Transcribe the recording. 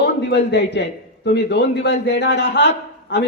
2 दिवस द्यायचे आहेत. तुम्ही 2 दिवस देणार आहात. आम्ही.